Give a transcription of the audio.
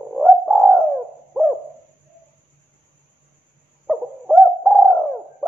(no speech)